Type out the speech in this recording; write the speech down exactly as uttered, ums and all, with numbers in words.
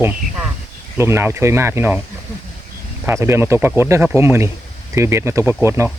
ผม ค่ะ ลมหนาวช่วยมากพี่น้อง พาสะเดือนมาตกปรากฏเด้อครับผมมือนี้ถือเบ็ดมาตกปรากฏเนาะ